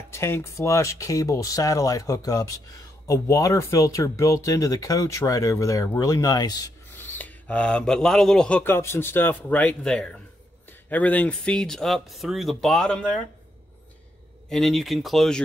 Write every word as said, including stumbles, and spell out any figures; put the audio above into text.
Tank flush, cable, satellite hookups, a water filter built into the coach right over there. Really nice. Uh, but a lot of little hookups and stuff right there. Everything feeds up through the bottom there, and then you can close your